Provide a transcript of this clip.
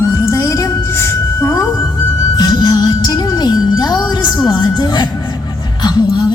തൈരും, ഓ എല്ലാറ്റിനും എന്താ ഒരു സ്വാദ്. അമ്മാവൻ.